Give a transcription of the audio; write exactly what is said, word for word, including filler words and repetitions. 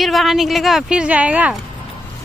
फिर बाहर निकलेगा फिर जाएगा।